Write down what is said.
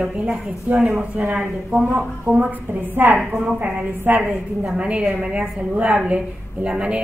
Lo que es la gestión emocional, de cómo expresar, cómo canalizar de distintas maneras, de manera saludable, de la manera.